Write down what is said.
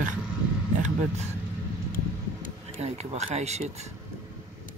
Egbert. Even kijken waar Gijs zit.